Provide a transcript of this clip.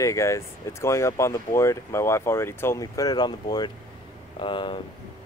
Hey guys, it's going up on the board. My wife already told me put it on the board.